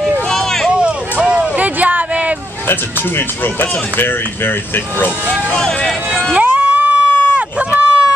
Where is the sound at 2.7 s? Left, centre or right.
Left.